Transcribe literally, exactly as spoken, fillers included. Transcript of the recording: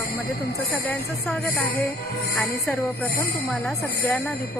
मध्ये तुमचं सगळ्यांचं स्वागत आहे आणि सर्वप्रथम तुम्हाला सगळ्यांना दीप.